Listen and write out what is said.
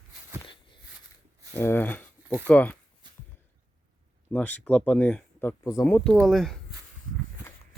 Поки наші клапани так позамотували.